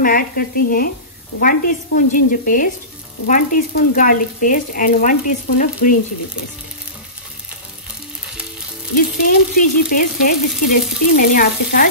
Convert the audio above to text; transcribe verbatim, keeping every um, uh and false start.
Add करते हैं one teaspoon ginger paste, one teaspoon garlic paste and one teaspoon of green chilli paste. ये same three G paste है जिसकी recipe मैंने आपके साथ।